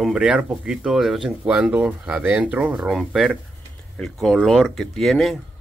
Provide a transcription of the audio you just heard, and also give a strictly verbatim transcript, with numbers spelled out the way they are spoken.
Sombrear poquito de vez en cuando adentro, romper el color que tiene.